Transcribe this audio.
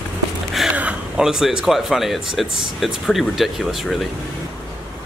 Honestly, it's quite funny. It's pretty ridiculous, really.